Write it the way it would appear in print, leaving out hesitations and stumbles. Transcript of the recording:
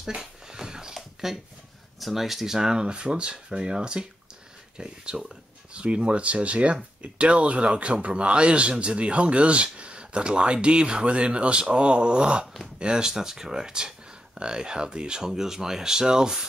Okay, it's a nice design on the front, very arty. Okay, so just reading what it says here. It delves without compromise into the hungers that lie deep within us all. Yes, that's correct. I have these hungers myself.